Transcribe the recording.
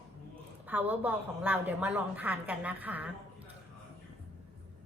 Powerball ของเราเดี๋ยวมาลองทานกันนะคะ